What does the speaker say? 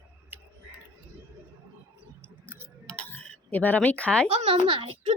এবার আমি খাই। ও মামা, আরেকটু।